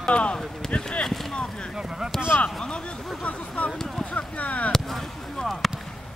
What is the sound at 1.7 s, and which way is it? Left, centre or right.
Speech, centre.